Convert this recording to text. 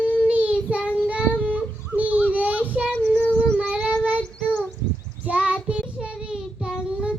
నీ సంఘం, నీ దేశం నువ్వు మరవద్దు. జాతి శరీరంగు.